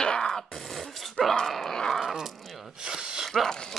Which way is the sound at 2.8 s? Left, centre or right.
Centre.